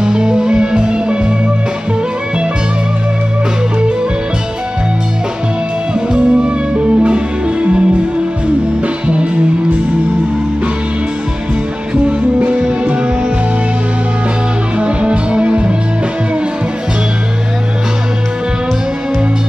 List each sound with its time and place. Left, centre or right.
0.0 s music: right
5.9 s music: right
8.8 s music: right
12.8 s music: right
14.8 s music: right